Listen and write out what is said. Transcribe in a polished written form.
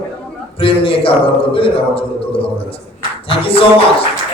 প্রেম নিয়ে কারবার করবেন, এটা আমার জন্য অত্যন্ত ভালো লাগছে। Thank you so much.